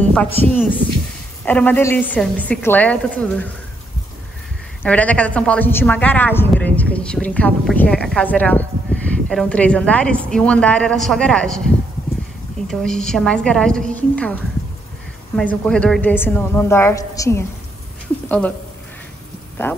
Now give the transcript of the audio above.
Patins. Era uma delícia. Bicicleta, tudo. Na verdade, a casa de São Paulo a gente tinha uma garagem grande que a gente brincava, porque a casa eram 3 andares e um andar era só garagem. Então a gente tinha mais garagem do que quintal. Mas um corredor desse no andar tinha. Olha lá. Tá.